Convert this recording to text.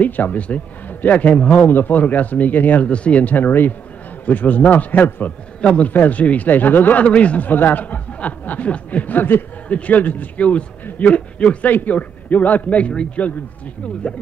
Beach, obviously. Day I came home, the photographs of me getting out of the sea in Tenerife, which was not helpful. Government fell 3 weeks later. There were other reasons for that. The children's shoes. You say you're out measuring children's shoes.